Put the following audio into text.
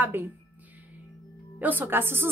Sabem, eu sou Cássia.